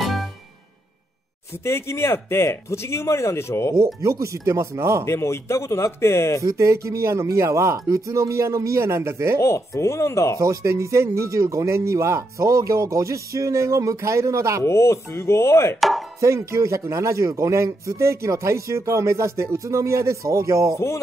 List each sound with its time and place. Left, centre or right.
0.0 s music: centre
1.6 s speech: left
3.7 s speech: right
5.0 s speech: left
6.4 s speech: right
9.4 s speech: left
10.4 s speech: right
14.6 s speech: left
16.2 s speech: right